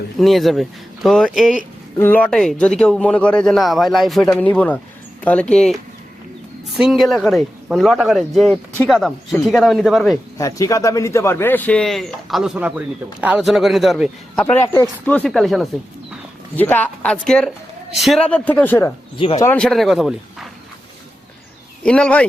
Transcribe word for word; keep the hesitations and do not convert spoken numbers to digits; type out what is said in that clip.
নিয়ে যাবে। তো এই লটে যদি কেউ মনে করে যে না ভাই, লাইফ ওয়েট আমি নিব না, তাহলে কি সিঙ্গেল আকারে, মানে লট আকারে যে ঠিকা দাম, সে ঠিকা দামে নিতে পারবে? হ্যাঁ, ঠিকা দামে নিতে পারবে, সে আলোচনা করে নিতে পারবে। আলোচনা করে নিতে পারবে। আপনার একটা এক্সক্লুসিভ কালেকশন আছে, যেটা আজকের সেরাদের থেকেও সেরা। জি ভাই। চলেন সেটা নিয়ে কথা বলি। ইন্নাল ভাই।